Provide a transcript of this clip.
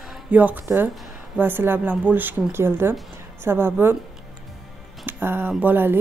Yoqdi va sizlar bilan bo'lishgim keldi. Sababi bolali.